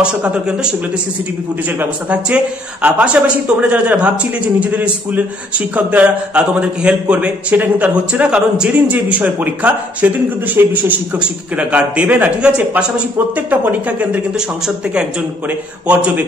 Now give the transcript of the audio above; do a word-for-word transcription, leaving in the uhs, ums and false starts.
স্পর্শকাতর কেন্দ্র, সেগুলোতে সিসিটিভি ফুটেজের ব্যবস্থা থাকছে। আর পাশাপাশি তোমরা যারা যারা ভাবছিলে যে নিজেদের স্কুলের শিক্ষকরা তোমাদেরকে হেল্প করবে, সেটা কিন্তু আর হচ্ছে না, কারণ যেদিন যে বিষয়ে পরীক্ষা সেদিন কিন্তু সেই বিষয়ে শিক্ষক শিক্ষিকারা গার্ড দেবে না, ঠিক আছে। পাশাপাশি প্রত্যেকটা পরীক্ষা কেন্দ্রে কিন্তু সংসদ থেকে একজন করে পর্যবেক্ষক।